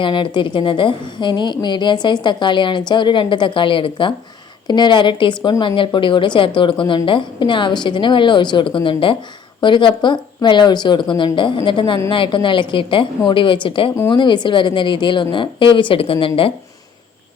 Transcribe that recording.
എടുത്തിരിക്കുന്നത്. ഇനി medium size തക്കാളിയാണെന്ന് വെച്ചാൽ ഒരു 2 തക്കാളി എടുക്കുക. പിന്നെ ഒരു അര ടീസ്പൂൺ മഞ്ഞൾപ്പൊടി കൂടി ചേർത്ത് കൊടുക്കുന്നുണ്ട്. പിന്നെ ആവശ്യത്തിന് വെള്ളം ഒഴിച്ച് കൊടുക്കുന്നുണ്ട്. 1 കപ്പ് വെള്ളം ഒഴിച്ച് കൊടുക്കുന്നുണ്ട്. എന്നിട്ട് നന്നായിട്ടൊന്ന് ഇളക്കിയിട്ട് മൂടി വെച്ചിട്ട് 3 വിസിൽ വരുന്ന രീതിയിലൊന്ന് വേവിച്ചെടുക്കുന്നുണ്ട്.